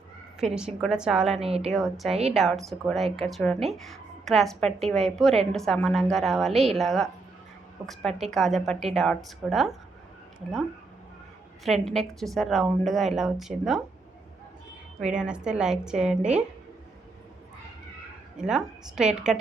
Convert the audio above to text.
Finishing కూడా చాలా నీట్గా వచ్చాయి. డాట్స్ కూడా ఇక్కడ చూడండి, క్రాస్ పట్టి వైపు రెండు సమానంగా రావాలి. ఇలాగా హుక్స్ పట్టి, కాజా పట్టి డాట్స్ కూడా ఇలా. ఫ్రంట్ నెక్ చూసారు రౌండ్గా ఎలా వచ్చిందో. వీడియో నచ్చితే లైక్ చేయండి. ఇలా స్ట్రైట్ కట్.